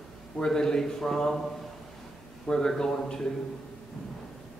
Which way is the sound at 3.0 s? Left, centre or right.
Centre.